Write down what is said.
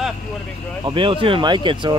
Left, you would have been good. I'll be able to when Mike gets over.